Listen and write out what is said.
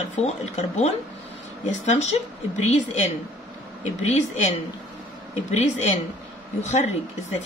الكربون. يستنشق breathe in، breathe in، breathe in. يخرج الزفير.